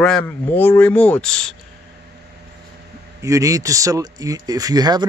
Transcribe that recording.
More remotes. You need to sell. If you have an